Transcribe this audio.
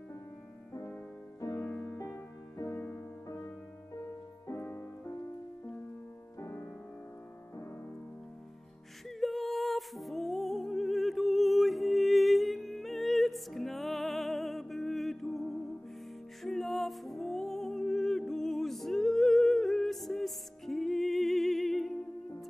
Schlaf wohl, du Himmelsknabe, du, schlaf wohl, du süßes Kind.